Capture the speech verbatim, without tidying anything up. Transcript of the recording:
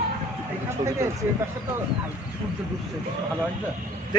এখান থেকে এই পাশে তো সূর্য ডুবছে, ভালো আসবে।